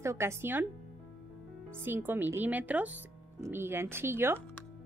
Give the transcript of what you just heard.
Esta ocasión 5 milímetros mi ganchillo.